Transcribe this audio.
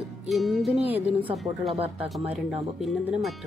എന്തിനും ഏതിനും സപ്പോർട്ടുള്ള ഭർത്താക്കന്മാരുണ്ടാകുമ്പോൾ പിന്നെന്തിനും മറ്റുള്ള.